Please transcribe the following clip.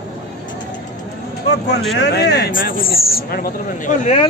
ओ ले ले। मैं कुछ मतलब नहीं। ओ ले।